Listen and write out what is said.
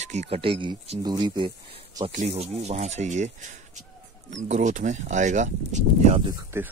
इसकी कटेगी, दूरी पे पतली होगी, वहाँ से ये ग्रोथ में आएगा। ये आप देख सकते हैं।